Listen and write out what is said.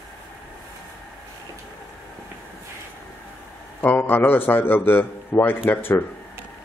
On another side of the Y connector.